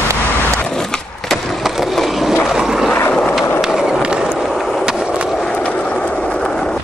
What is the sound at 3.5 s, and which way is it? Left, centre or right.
Skateboard, centre.